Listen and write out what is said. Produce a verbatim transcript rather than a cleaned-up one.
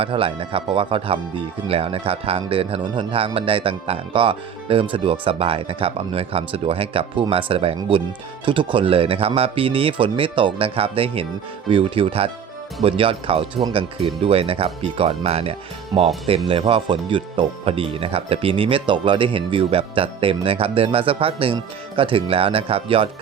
เท่าไหร่นะครับ เพราะว่าเขาทำดีขึ้นแล้วนะครับ ทางเดินถนนหนทางบันไดต่างๆ ก็เริ่มสะดวกสบายนะครับอำนวยความสะดวกให้กับผู้มาแสวงบุญทุกๆ คนเลยนะครับ มาปีนี้ฝนไม่ตกนะครับ ได้เห็นวิวทิวทัศน์บนยอดเขาช่วงกลางคืนด้วยนะครับ ปีก่อนมาเนี่ยหมอกเต็มเลยเพราะว่าฝนหยุดตกพอดีนะครับ แต่ปีนี้ไม่ตกเราได้เห็นวิวแบบจัดเต็มนะครับ เดินมาสักพักหนึ่งก็ถึงแล้วนะครับ ยอด